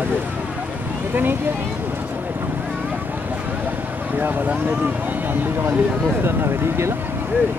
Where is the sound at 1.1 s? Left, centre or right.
Right.